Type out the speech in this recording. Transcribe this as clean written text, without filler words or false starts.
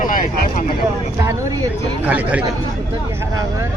धानोरी येथील खाली खाली खाली. बुद्ध विहारावर.